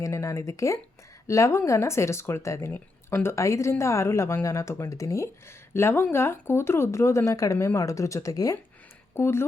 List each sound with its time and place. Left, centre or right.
0.0 s speech: left
9.1 s speech: left